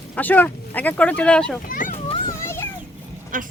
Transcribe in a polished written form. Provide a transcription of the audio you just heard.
আসো, এক এক করে চলে আসো।